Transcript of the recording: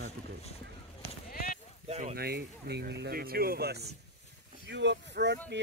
ചങ്ങായി നീങ്ങില്ല. Two of us. You up front, me.